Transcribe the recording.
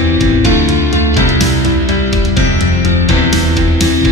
(no speech)